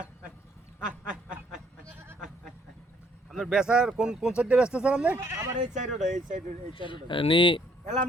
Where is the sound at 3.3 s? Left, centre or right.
Centre.